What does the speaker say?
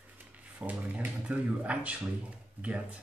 Forward again until you actually get